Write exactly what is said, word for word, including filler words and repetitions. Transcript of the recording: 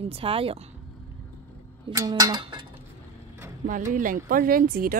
Xa rồi rồi nó mà đi lệnh có rên gì đó.